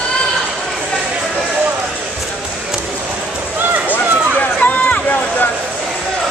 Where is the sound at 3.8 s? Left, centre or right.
Left.